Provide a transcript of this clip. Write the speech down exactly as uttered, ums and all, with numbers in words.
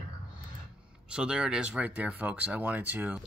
So there it is right there, folks. I wanted to.